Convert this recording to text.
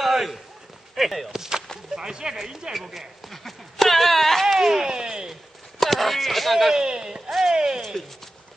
最初やからいいんじゃないボケ。